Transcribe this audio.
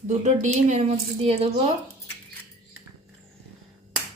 দুটো ডিম এর মধ্যে দিয়ে দেবো।